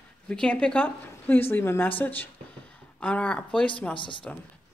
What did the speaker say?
If you can't pick up, please leave a message on our voicemail system.